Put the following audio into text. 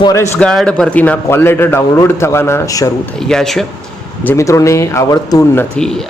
Forest guard ભરતીના call letter download થવાના શરૂ થઈ ગયા છે. જે મિત્રોને આવડતું નથી.